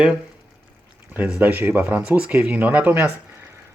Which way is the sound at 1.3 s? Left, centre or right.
Centre.